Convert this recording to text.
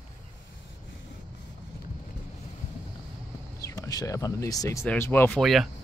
Just try and show you up under these seats there as well for you.